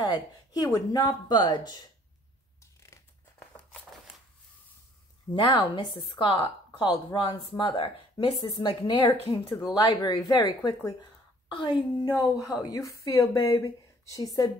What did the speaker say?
Head. He would not budge. Now Mrs. Scott called Ron's mother. Mrs. McNair came to the library very quickly. "I know how you feel, baby," she said.